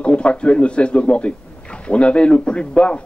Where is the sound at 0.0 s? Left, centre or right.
Left.